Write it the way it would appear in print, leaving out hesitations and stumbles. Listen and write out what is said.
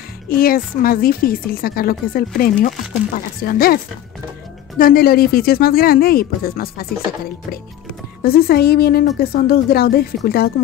Y es más difícil sacar lo que es el premio a comparación de esta, donde el orificio es más grande y pues es más fácil sacar el premio. Entonces ahí vienen lo que son dos grados de dificultad, como